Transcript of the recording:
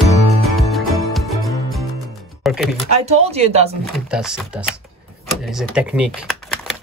Work anymore. I told you it doesn't. It does, it does. There is a technique.